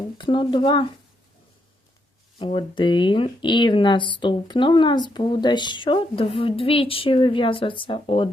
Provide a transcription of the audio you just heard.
Наступну 2. 1. І в наступну в нас буде що? Вдвічі вив'язуватися.